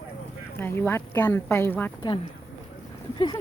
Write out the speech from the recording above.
ไปวัดกันไปวัดกัน